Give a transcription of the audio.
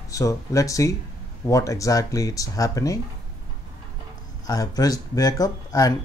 So let's see what exactly it's happening. I have pressed backup and